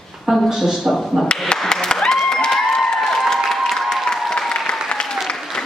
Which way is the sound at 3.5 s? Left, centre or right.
Centre.